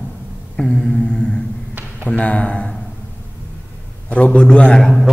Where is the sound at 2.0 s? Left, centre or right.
Left.